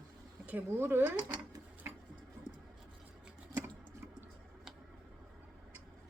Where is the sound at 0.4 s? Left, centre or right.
Right.